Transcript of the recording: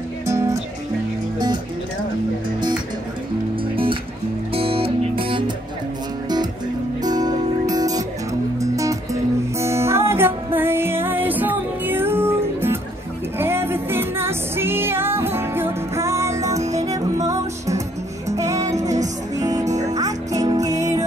I got my eyes on you. You're everything I see. I want your high love and emotion endlessly. I can't get